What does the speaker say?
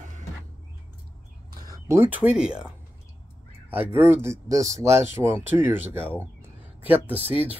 Blue Tweedia. I grew this 2 years ago. Kept the seeds